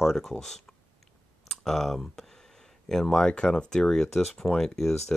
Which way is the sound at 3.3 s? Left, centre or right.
Left.